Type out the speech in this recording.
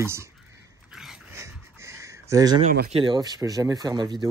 Ici. Vous avez jamais remarqué les reufs, je peux jamais faire ma vidéo.